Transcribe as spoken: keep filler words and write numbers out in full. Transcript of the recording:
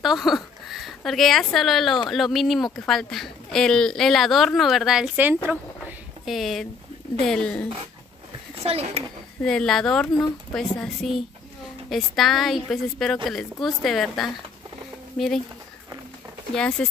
Todo, porque ya solo lo, lo mínimo que falta. El, el adorno, ¿verdad? El centro eh, del, del adorno, pues así está. Y pues espero que les guste, ¿verdad? Miren, ya se